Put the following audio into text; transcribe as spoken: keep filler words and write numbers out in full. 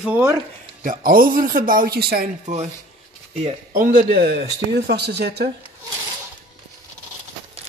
Voor. De overige boutjes zijn voor je onder de stuur vast te zetten.